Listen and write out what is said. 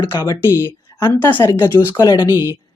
కాబట్టి అంతా సరిగ్గా చూసుకోలేడని.